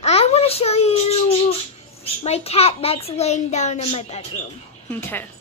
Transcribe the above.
I want to show you my cat that's laying down in my bedroom. Okay.